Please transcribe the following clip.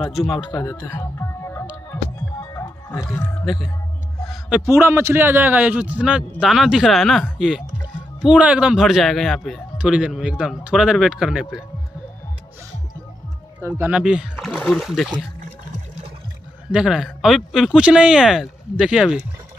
Zoom out कर देते हैं। देखिए देखिए, ये पूरा मछली आ जाएगा। ये जो जितना दाना दिख रहा है ना, ये पूरा एकदम भर जाएगा यहाँ पे थोड़ी देर में, एकदम थोड़ा देर वेट करने पे। तो गाना भी दूर देखिए, देख रहे हैं अभी कुछ नहीं है। देखिए अभी।